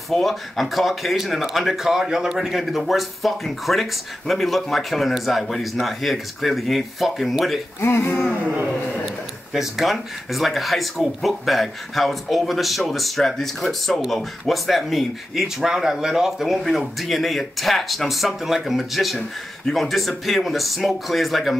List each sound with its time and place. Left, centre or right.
0.1 s speech: centre
7.8 s speech: left
9.5 s speech: centre